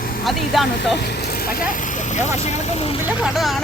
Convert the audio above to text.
അത് ഇതാണ് കേട്ടോ. പക്ഷേ എത്രയോ വർഷങ്ങൾക്ക് മുമ്പിലെ പടമാണ്.